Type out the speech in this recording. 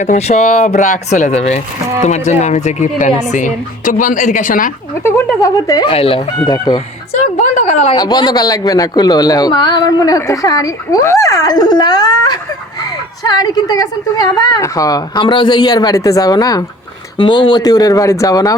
তোমার সব রাগ চলে যাবে। তোমার জন্য আমি যে গিফট আনছি। চোখ বন্ধ, এদিকে আসো না। তো কোনটা যাবো তে? আইলো দেখো। চোখ বন্ধ করা লাগে। বন্ধ করা লাগবে না, খুলো লেও। মা, আমার মনে হচ্ছে শাড়ি। ও আল্লাহ, শাড়ি কিনতে গেছেন তুমি আবার? হ্যাঁ, আমরাও যে ইয়ার বাড়িতে যাব না, মৌমতিউরের বাড়িতে যাব না।